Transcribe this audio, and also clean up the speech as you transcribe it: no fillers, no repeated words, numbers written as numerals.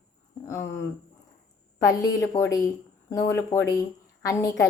పల్లీల పొడి, నువ్వుల పొడి అన్నీ కలిపి.